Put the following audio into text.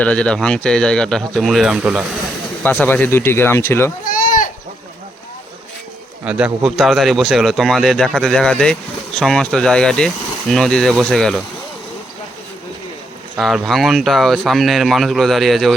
যেটা ভাঙছে এই জায়গাটা হচ্ছে মুলিরামটোলা। পাশাপাশি দুটি গ্রাম ছিল। আর দেখো খুব তাড়াতাড়ি বসে গেল, তোমাদের দেখাতে দেখাতেই সমস্ত জায়গাটি নদীতে বসে গেল। আর ভাঙনটা সামনের মানুষগুলো দাঁড়িয়ে আছে।